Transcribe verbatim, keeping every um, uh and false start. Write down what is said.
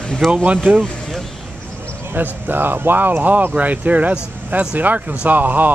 You drove one too? Yep. That's the wild hog right there. That's that's the Arkansas hog.